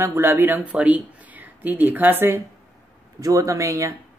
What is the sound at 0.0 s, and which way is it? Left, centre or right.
Speech, right.